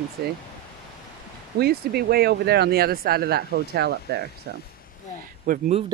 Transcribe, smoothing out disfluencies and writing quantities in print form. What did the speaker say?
See? We used to be way over there on the other side of that hotel up there, so we've moved.